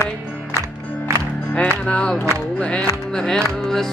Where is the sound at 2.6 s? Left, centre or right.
Centre.